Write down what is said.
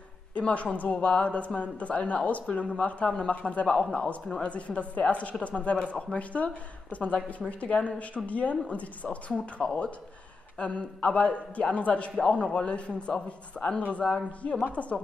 immer schon so war, dass alle eine Ausbildung gemacht haben, dann macht man selber auch eine Ausbildung. Also ich finde, das ist der erste Schritt, dass man selber das auch möchte, dass man sagt, ich möchte gerne studieren und sich das auch zutraut. Aber die andere Seite spielt auch eine Rolle. Ich finde es auch wichtig, dass andere sagen, hier, mach das doch.